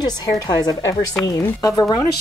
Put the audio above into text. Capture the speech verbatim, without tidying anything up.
Hair ties I've ever seen. A Verona.